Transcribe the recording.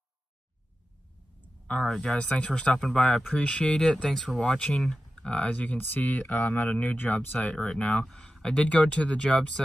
Alright guys, thanks for stopping by. I appreciate it. Thanks for watching. As you can see, I'm at a new job site right now. I did go to the job site.